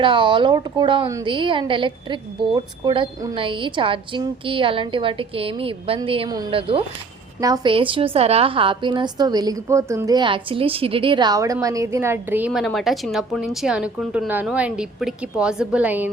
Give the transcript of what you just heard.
ఇక్కడ all out కూడా ఉంది and electric boats కూడా ఉన్నాయి. ఛార్జింగ్కి అలాంటి వాటికి ఏమీ ఇబ్బంది ఏమి ఉండదు. నా ఫేస్ చూసారా, హ్యాపీనెస్తో వెలిగిపోతుంది. యాక్చువల్లీ షిరిడి రావడం అనేది నా డ్రీమ్ అనమాట. చిన్నప్పటి నుంచి అనుకుంటున్నాను అండ్ ఇప్పటికి పాసిబుల్ అయింది.